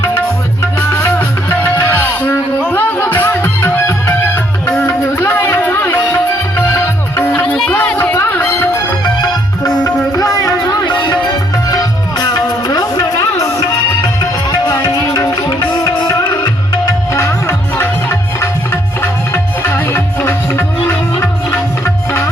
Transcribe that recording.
ওগো ভগবান, ওগো দয়াময়, ওগো ভগবান, ওগো দয়াময়, নাও গো প্রণাম, গাইব শুধু গান, গাইব শুধু।